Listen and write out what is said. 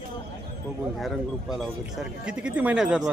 बघून घ्या रंगरूपाला वगैरे सारखे. किती किती महिन्यात जात?